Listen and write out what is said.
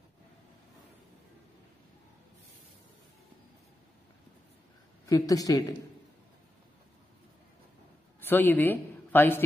Fifth state. So ఇవి 5.